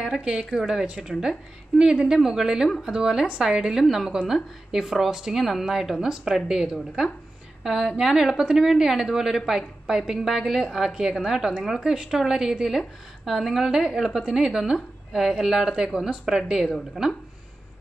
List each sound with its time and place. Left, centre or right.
0.2 s a woman's voice: right
0.5 s a woman's voice: centre
16.6 s speech: centre